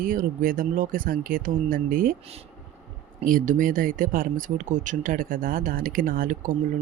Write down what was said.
ఋగ్వేదంలో ఒక సంకేతం ఉందండి. ఎద్దు మీద అయితే పరమశివుడు కూర్చుంటాడు కదా, దానికి 4 కొమ్ములు.